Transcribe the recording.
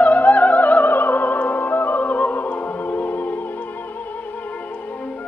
(no speech)